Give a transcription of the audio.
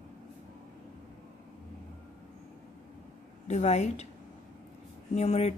Divide numerator.